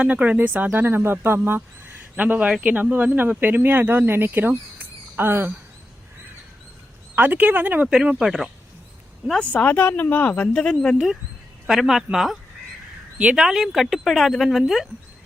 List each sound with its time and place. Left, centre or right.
0.0 s speech: centre
7.2 s speech: right
9.4 s speech: centre